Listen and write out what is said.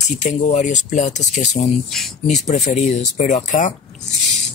Sí tengo varios platos que son mis preferidos, pero acá.